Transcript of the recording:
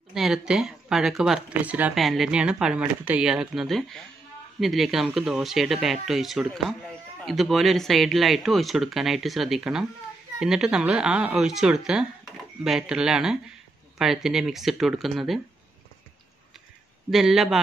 നേരത്തെ പഴമൊക്കെ വറുത്ത് വെച്ചിട്ട് ആ പാനിൽ തന്നെയാണ് പഴമടക്ക് തയ്യാറാക്കുന്നത്. ഇനി ഇതിലേക്ക് നമുക്ക് ദോശയുടെ ബാറ്റർ ഒഴിച്ചു കൊടുക്കാം. ഇതുപോലെ ഒരു സൈഡിലായിട്ട് ഒഴിച്ചു കൊടുക്കാനായിട്ട് ശ്രദ്ധിക്കണം. എന്നിട്ട് നമ്മൾ ആ ഒഴിച്ചു കൊടുത്ത ബാറ്ററിലാണ് പഴത്തിന്റെ മിക്സ് ഇട്ട് കൊടുക്കുന്നത്. ഇതെല്ലാ